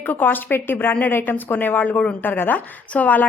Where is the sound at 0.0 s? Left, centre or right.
Left.